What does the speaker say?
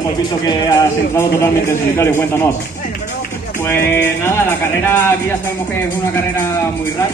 Hemos visto que has entrado totalmente en solitario, cuéntanos. Pues nada, la carrera aquí ya sabemos que es una carrera muy rara.